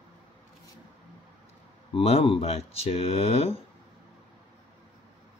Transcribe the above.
Membaca.